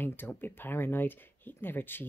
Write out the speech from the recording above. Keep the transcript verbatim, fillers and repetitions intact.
Don't be paranoid. He'd never cheat.